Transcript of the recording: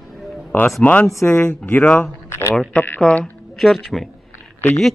आसमान से गिरा और टपका चर्च में। तो ये।